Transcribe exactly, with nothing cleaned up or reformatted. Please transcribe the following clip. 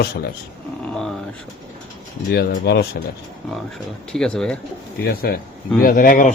সালের। মাশাআল্লাহ। দুই হাজার বারো সালের। মাশাআল্লাহ, ঠিক আছে ভাইয়া। ঠিক আছে, দুই হাজার এগারো।